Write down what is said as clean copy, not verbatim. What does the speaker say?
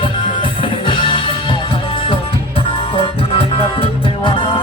โทษทีนะพี่ไม่ไหว